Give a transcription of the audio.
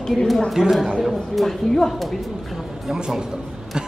Гэрийнхэн Гэрийнхэн тав юу? За, юу авах вэ? Ямар сонголт?